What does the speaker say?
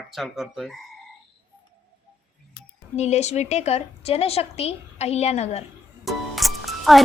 वाटचाल करतोय. निलेश विटेकर, जनशक्ती, अहिल्यानगर.